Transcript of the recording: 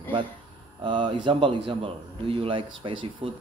But example, do you like spicy food?